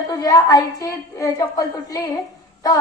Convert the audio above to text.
तुझ्या आईची चप्पल तुटली तर.